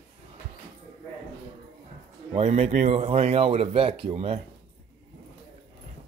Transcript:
Why you make me hang out with a vacuum, man?